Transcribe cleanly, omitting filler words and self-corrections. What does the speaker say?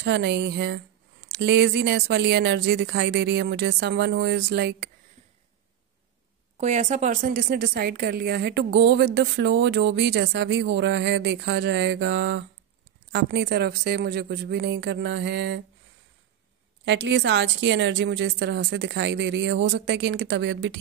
अच्छा नहीं है। लेजीनेस वाली एनर्जी दिखाई दे रही है मुझे। Someone who is like, कोई ऐसा पर्सन जिसने डिसाइड कर लिया है to go with the flow, जो भी जैसा भी हो रहा है देखा जाएगा, अपनी तरफ से मुझे कुछ भी नहीं करना है। एटलीस्ट आज की एनर्जी मुझे इस तरह से दिखाई दे रही है। हो सकता है कि इनकी तबीयत भी ठीक।